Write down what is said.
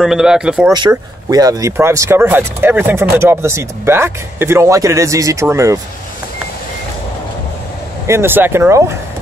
Room in the back of the Forester, we have the privacy cover, hides everything from the top of the seats back. If you don't like it, it is easy to remove. In the second row,